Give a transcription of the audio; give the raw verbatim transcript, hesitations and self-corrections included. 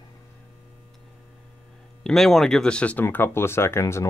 You may want to give the system a couple of seconds in